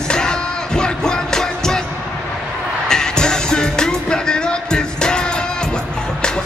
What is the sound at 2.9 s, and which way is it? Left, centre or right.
Music, centre.